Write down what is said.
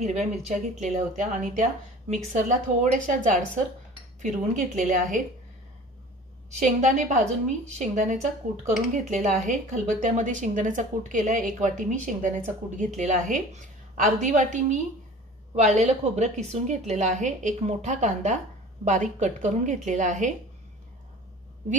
हिरव्या मिरच्या घेतलेल्या होत्या आणि त्या मिक्सरला थोड्याशा जाडसर फिरवून घेतलेल्या आहेत. शेंगदाणे भाजून मी शेंगदाण्याचा कूट करून घेतलेला आहे. खलबत्त्यामध्ये शेंगदाण्याचा कूट केला आहे. एक वाटी मी शेंगदाण्याचा कूट घेतलेला आहे. अर्धी वाटी मी वाळलेलं खोबरं किसून घेतलेलं आहे. एक मोठा कांदा बारीक कट करून घेतलेला आहे.